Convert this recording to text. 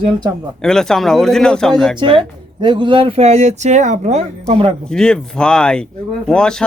চামড়া। এগুলো চামড়া, অরিজিনাল চামড়া একবারে। রেগুলার প্রাইস হচ্ছে আমরা কম রাখবো। রে ভাই।